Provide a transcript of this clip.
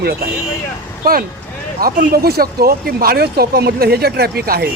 मिळत आहे. पण आपण बघू शकतो की माळवे चौकामधलं हे जे ट्रॅफिक आहे.